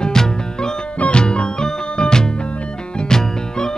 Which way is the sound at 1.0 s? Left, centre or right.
Left.